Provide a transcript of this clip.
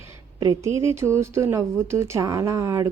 ప్రతిదీ చూస్తూ నవ్వుతూ చాలా.